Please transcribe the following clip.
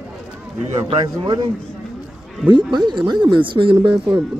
You been practicing with him? We might have been swinging the bat for.